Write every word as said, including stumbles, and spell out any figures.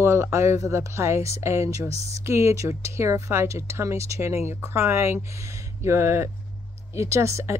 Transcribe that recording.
Over the place, and you're scared, you're terrified, your tummy's turning, you're crying, you're you just,